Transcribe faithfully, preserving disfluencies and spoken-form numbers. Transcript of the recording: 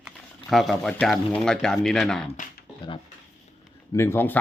เข้ากับอาจารย์หวงอาจารย์นิรนามนะครับ หนึ่งสอง